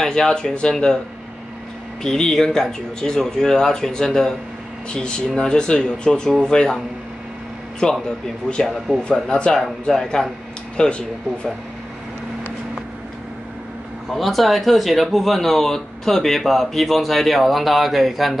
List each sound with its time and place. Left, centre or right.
0.0 s speech: centre
2.0 s speech: centre
7.8 s speech: centre
14.1 s speech: centre